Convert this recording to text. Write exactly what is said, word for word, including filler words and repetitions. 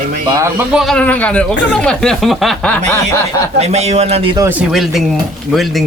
Pag magkuha ka na ng kanin, huwag ka nang mayaman. May, may, may maiwan lang dito si welding welding.